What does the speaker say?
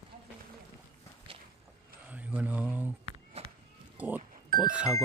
이거는 꽃사과.